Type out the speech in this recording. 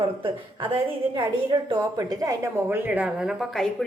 പുറത്ത്, അതായത് ഇതിന്റെ അടിയിലൊരു ടോപ്പ് ഇട്ടിട്ട് അതിന്റെ മുകളിലിടാനാണ്. അപ്പോൾ കൈക്കുഴി.